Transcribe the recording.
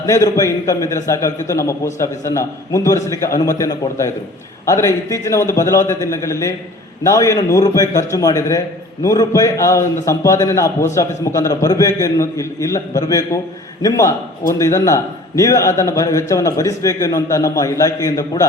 15 ರೂಪಾಯಿ ಇನ್ಕಮ್ ಇದ್ರೆ ಸಾಕಾಗ್ತಿತ್ತು, ನಮ್ಮ ಪೋಸ್ಟ್ ಆಫೀಸನ್ನು ಮುಂದುವರಿಸಲಿಕ್ಕೆ ಅನುಮತಿಯನ್ನು ಕೊಡ್ತಾ ಇದ್ರು. ಆದರೆ ಇತ್ತೀಚಿನ ಒಂದು ಬದಲಾದ ದಿನಗಳಲ್ಲಿ ನಾವು ಏನು 100 ರೂಪಾಯಿ ಖರ್ಚು ಮಾಡಿದರೆ 100 ರೂಪಾಯಿ ಆ ಒಂದು ಸಂಪಾದನೆನ ಆ ಪೋಸ್ಟ್ ಆಫೀಸ್ ಮುಖಾಂತರ ಬರಬೇಕು ಎನ್ನೋ ಇಲ್ಲ ಬರಬೇಕು, ನಿಮ್ಮ ಒಂದು ಇದನ್ನು ನೀವೇ ಅದನ್ನು ವೆಚ್ಚವನ್ನು ಭರಿಸಬೇಕು ಎನ್ನುವಂಥ ನಮ್ಮ ಇಲಾಖೆಯಿಂದ ಕೂಡ.